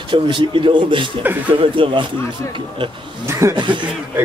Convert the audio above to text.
Zo'n muziek in de onder. Ik heb het dramatisch muziek.